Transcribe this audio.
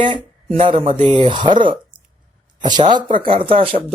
नर्मदे हर अशाच प्रकारचा शब्द.